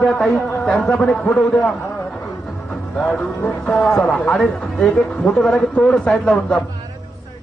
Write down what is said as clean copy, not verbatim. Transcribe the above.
ताई, त्यांचा पण एक फोटो उद्या. चला, आणि एक एक फोटो झाला की थोडं साईड लावून जा.